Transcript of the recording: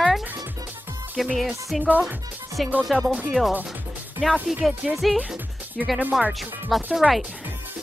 Give me a single, single, double heel. Now if you get dizzy, you're going to march left to right.